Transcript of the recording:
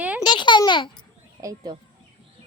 দেখা না। এই তো।